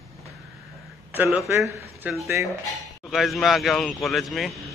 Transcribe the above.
चलो फिर चलते हैं। तो गाइस मैं आ गया हूँ कॉलेज में।